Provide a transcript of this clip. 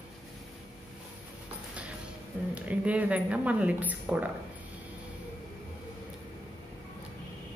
ఇదే విధంగా మన లిప్స్ కూడా.